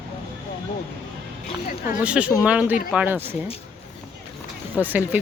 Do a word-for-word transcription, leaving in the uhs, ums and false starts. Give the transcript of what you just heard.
অবশ্য সুরমা নদীর পাড় আছে, তো সেলফি।